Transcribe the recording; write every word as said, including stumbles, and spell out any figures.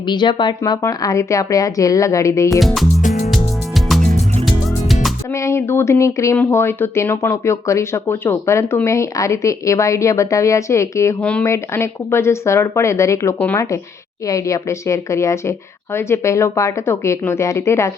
બીજા પાર્ટમાં પણ આ રીતે આપણે આ જેલ લગાડી દઈએ. તમે અહીં દૂધની ક્રીમ હોય તો તેનો પણ ઉપયોગ કરી શકો છો, પરંતુ મેં અહીં આ રીતે એવા આઈડિયા બતાવ્યા છે કે હોમમેડ અને ખૂબ જ સરળ પડે દરેક લોકો માટે, એ આઈડિયા આપણે શેર કર્યા છે. હવે જે પહેલો પાર્ટ હતો કેકનો તે આ રીતે રાખી.